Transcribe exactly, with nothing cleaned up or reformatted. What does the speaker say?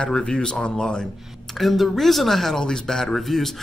Reviews online. And the reason I had all these bad reviews